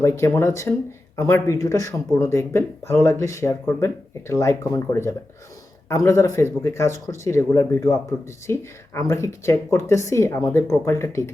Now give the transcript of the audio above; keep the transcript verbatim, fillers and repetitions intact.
সবাই কেমন আছেন? আমার ভিডিওটা সম্পূর্ণ দেখবেন, ভালো লাগলে শেয়ার করবেন, একটা লাইক কমেন্ট করে যাবেন। আমরা যারা ফেসবুকে কাজ করছি, regular video upload দিচ্ছি, আমরা কি চেক করতেছি আমাদের প্রোফাইলটা ঠিক?